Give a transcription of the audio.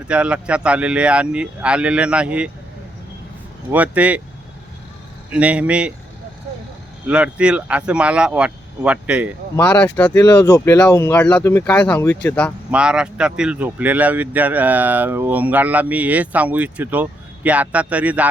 त्या लक्षात आलेले आणि आलेले नाही व ते नेहमी लढतील असं मला वाटते. महाराष्ट्रातील झोपलेल्या होमगार्डला तुम्ही काय सांगू इच्छिता? महाराष्ट्रातील झोपलेल्या होमगार्डला मी हेच सांगू इच्छितो की आता तरी.